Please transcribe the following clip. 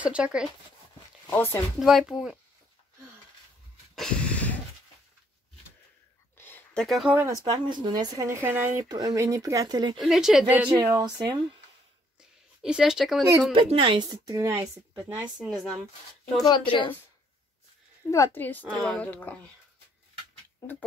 Чакай. 8. 2:30. Така хора, наспахме се, донесаха ни храна едни приятели. Вече е ден. Вече е 8. И сега ще чакаме да към 15, 13, 15, не знам. Точно 2-3. 2:30 тръгваме от тук. До.